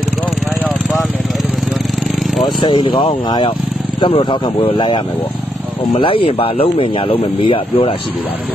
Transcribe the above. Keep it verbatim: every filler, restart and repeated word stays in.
တကောင်ငါးယောက်ပါမယ်လို့အဲ့လိုပြောနေ ။ဟောစိန်တကောင်ငါးယောက်တပ်မတော်ထောက်ခံပွဲကိုလိုက်ရမယ်ပေါ့။ဟိုမလိုက်ရင်ဘာလုံးမယ်ညာလုံးမယ်မေးတာပြောတာရှိသေးလား။